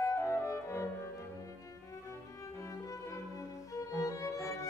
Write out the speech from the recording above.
(no speech)